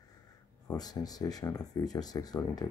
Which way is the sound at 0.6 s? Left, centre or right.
Centre.